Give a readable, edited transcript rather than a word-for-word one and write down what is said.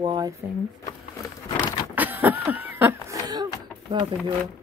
things. Rather than your